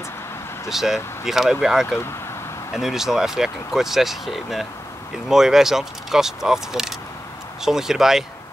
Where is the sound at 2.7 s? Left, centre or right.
Centre.